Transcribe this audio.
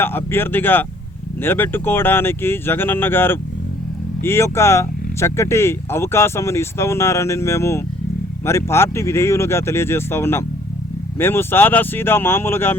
అభ్యర్థిగా నిలబెట్టుకోవడానికి జగనన్న గారు ఈ యొక్క చక్కటి అవకాశమును ఇస్తూ ఉన్నారని మేము మరి పార్టీ విధేయులుగా తెలియజేస్తూ ఉన్నాం. మేము సాదా సీదా మామూలుగా.